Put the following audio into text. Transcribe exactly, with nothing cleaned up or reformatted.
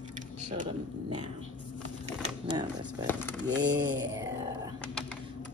Show them now. Now that's better. Yeah.